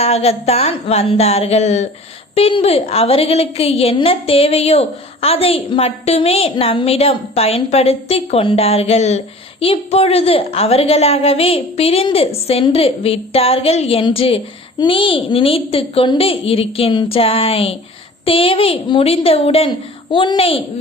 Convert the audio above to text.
ஆகத்தான் வந்தார்கள். பின்பு அவர்களுக்கு என்ன தேவையோ அதை மட்டுமே நம்மிடம் பயன்படுத்தி கொண்டார்கள். இப்பொழுது அவர்களாகவே பிரிந்து சென்று விட்டார்கள் என்று நீ நினைத்து கொண்டு இருக்கின்றாய். தேவை முடிந்தவுடன் உன்னை